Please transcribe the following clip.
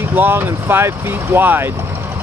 Long and 5 feet wide.